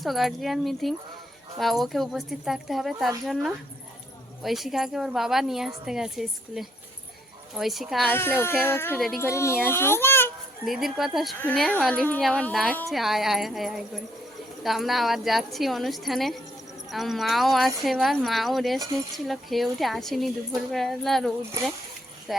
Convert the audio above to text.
তো guardian meeting বা ওকে উপস্থিত থাকতে হবে, তার জন্য ঐশিকাকে ওর বাবা নিয়ে আসতে গেছে স্কুলে। ঐশিকা আসলে ওকেও একটু রেডি করে নিয়ে আসবো। দিদির কথা শুনে অলিভিয়া আবার ডাকছে, আয় আয় আয় আয় করে। তো আমরা আবার যাচ্ছি অনুষ্ঠানে। আমার মাও আছে, এবার মাও রেস্ট নিচ্ছিল, খেয়ে উঠে আসেনি দুপুরবেলা রৌদ্রে। তো।